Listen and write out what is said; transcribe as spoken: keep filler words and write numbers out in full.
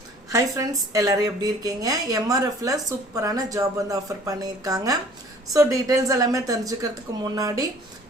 Hi friends, எல்லாரும் எப்படி இருக்கீங்க? எம்ஆர்எஃப்ல சூப்பரான ஜாப் வந்து ஆஃபர் பண்ணியிருக்காங்க. ஸோ டீட்டெயில்ஸ் எல்லாமே தெரிஞ்சுக்கிறதுக்கு முன்னாடி.